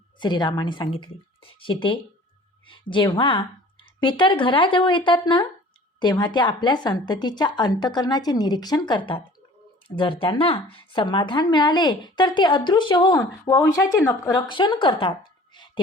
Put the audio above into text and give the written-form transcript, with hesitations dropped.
श्रीरामाने सांगितले, सीते, जेव्हा पितर घराजवळ येतात ना, तेव्हा ते आपल्या संततीच्या अंतकरणाचे निरीक्षण करतात. जर त्यांना समाधान मिळाले तर ते अदृश्य होऊन वंशाचे रक्षण करतात.